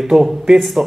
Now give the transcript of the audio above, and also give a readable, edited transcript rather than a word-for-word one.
Je to 500.